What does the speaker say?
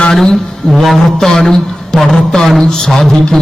വളർത്താനും പടർത്താനും സാധിക്കും.